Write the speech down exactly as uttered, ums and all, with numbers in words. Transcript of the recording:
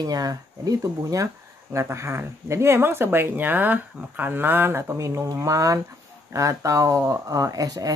Jadi tubuhnya nggak tahan. Jadi memang sebaiknya makanan atau minuman atau uh, es.